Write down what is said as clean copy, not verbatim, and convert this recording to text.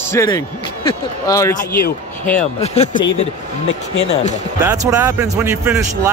Sitting. Oh, not you, him, David McKinnon. That's what happens when you finish last.